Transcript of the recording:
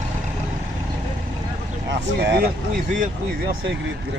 Poesia, poesia, poesia é um segredo grande.